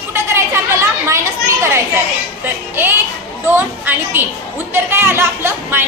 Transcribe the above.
कुठं करायचं आपल्याला? -3 करायचं आहे. तर 1, 2 आणि 3. उत्तर काय आलं आपलं?